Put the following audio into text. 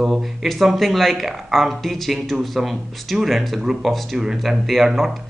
It's something like I'm teaching to some students, a group of students, and they are not